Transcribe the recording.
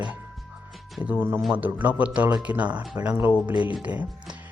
ಇದು ನಮ್ಮ ದೊಡ್ಡಬಳ್ಳಾಪುರ ತಾಲೂಕಿನ ಬೆಳಂಗ್ಲ ಹೋಬಳಿಯಲ್ಲಿದೆ.